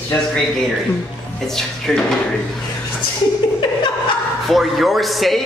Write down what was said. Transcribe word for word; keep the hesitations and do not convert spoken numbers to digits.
It's just grape Gatorade. It's just grape Gatorade. For your sake.